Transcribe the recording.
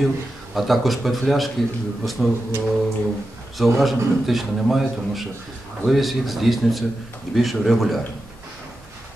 А також петфляшки, зауважень практично немає, тому що вивіз їх здійснюється здебільшого регулярно.